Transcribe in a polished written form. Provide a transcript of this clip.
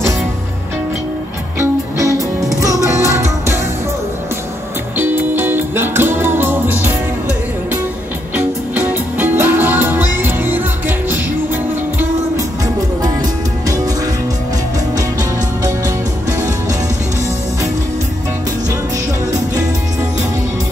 Blooming like a red rose. Now come on over, sing. Light on waiting, I'll catch you in the morning. Come on over here. Sunshine daydream.